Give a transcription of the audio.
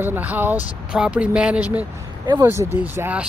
in a house, property management. It was a disaster.